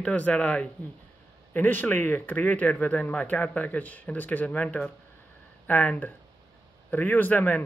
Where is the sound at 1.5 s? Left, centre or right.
Left.